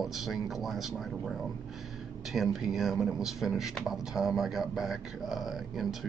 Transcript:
It sync last night around 10 p.m. and it was finished by the time I got back into